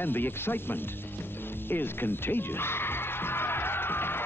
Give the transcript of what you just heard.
And the excitement is contagious.